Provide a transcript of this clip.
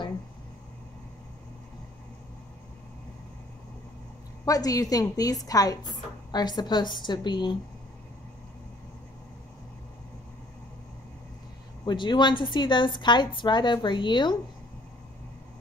What do you think these kites are supposed to be? Would you want to see those kites right over you?